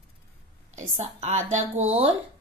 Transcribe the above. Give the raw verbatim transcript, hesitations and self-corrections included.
ऐसा आधा गोल।